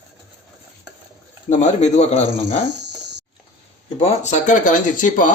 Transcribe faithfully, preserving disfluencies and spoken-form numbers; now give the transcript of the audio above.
இந்த மாதிரி மெதுவாக கலரணுங்க. இப்போ சர்க்கரை கரைஞ்சிருச்சு. இப்போ.